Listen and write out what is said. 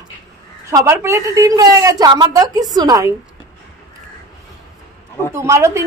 সবার প্লেটে ডিম রয়ে গেছে, আমার দাও কিচ্ছু নাই। তোমারও।